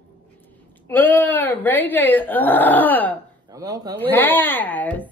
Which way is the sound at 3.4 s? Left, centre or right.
Centre.